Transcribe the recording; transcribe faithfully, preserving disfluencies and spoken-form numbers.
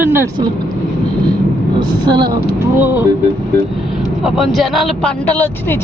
అసలు అసలు అబ్బో, పాపం జనాలు పంటలు వచ్చినాయి.